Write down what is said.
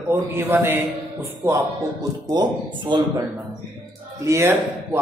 और गिवन है, उसको आपको खुद को सोल्व करना है। क्लियर? वो।